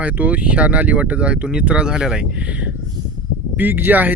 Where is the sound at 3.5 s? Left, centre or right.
Right.